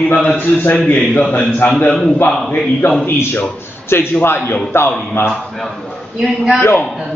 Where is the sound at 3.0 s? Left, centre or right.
Left.